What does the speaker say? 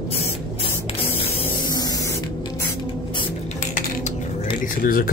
Alrighty, so there's a